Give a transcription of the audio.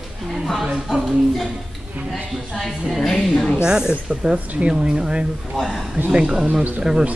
Very nice. That is the best healing I've, I think, almost ever.